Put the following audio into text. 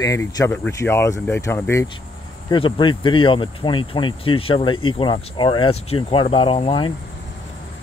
Andy Chubb at Ritchey Autos in Daytona Beach. Here's a brief video on the 2022 Chevrolet Equinox RS that you inquired about online.